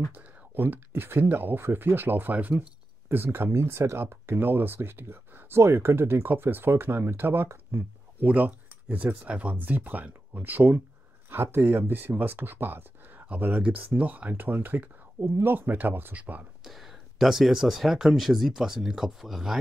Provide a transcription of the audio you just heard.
Und ich finde auch, für 4 Schlauchpfeifen ist ein Kamin-Setup genau das Richtige. So, ihr könntet den Kopf jetzt vollknallen mit Tabak oder ihr setzt einfach ein Sieb rein und schon habt ihr ja ein bisschen was gespart. Aber da gibt es noch einen tollen Trick, um noch mehr Tabak zu sparen. Das hier ist das herkömmliche Sieb, was in den Kopf rein.